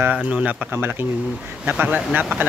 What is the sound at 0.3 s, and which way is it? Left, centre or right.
Speech, centre.